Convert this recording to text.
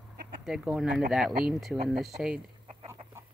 They're going under that lean-to in the shade.